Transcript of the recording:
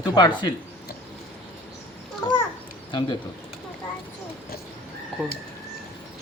तू पाडशील. थांब, देतो. कोण?